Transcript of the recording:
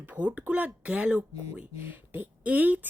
ভোটগুলা গেল কই? এই।